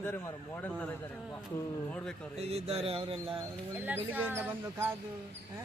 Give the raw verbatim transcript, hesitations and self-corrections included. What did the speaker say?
Model ತರ ಇದ್ದಾರೆ, ನೋಡ್ಬೇಕು ಅವ್ರು. ಹೇಗಿದ್ದಾರೆ ಅವರೆಲ್ಲ. ಅವರು ಒಂದು ಬೆಳಿಗ್ಗೆಯಿಂದ ಬಂದು ಕಾದು.